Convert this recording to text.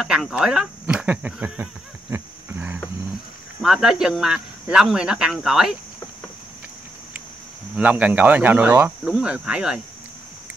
Cằn cỗi đó. Mà tới chừng mà lông thì nó cằn cỗi. Lông cằn cỗi làm sao nuôi lúa? Đúng rồi, phải rồi.